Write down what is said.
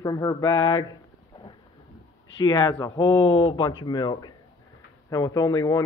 From her bag, she has a whole bunch of milk, and with only one